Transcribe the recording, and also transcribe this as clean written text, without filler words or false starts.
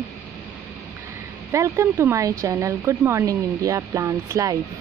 Welcome to my channel Good Morning India Plants Life.